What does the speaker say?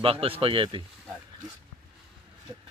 Back to spaghetti.